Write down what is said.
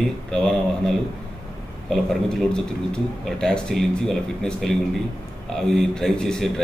రవాణా వాహనాలు వాళ్ళ పరిమితి లోడుతో తిరుగుతూ వాళ్ళ ట్యాక్స్ చెల్లించి వాళ్ళ ఫిట్నెస్ కలిగి ఉండి అవి డ్రైవ్ చేసే.